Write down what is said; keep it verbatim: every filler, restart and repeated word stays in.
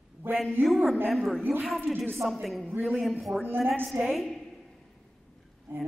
When you remember you have to do something really important the next day, and